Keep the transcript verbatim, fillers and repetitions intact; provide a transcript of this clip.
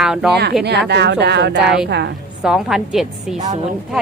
าวล้อมเพชรนะคุณผู้ชมสนใจ สองพันเจ็ดร้อยสี่สิบถ้า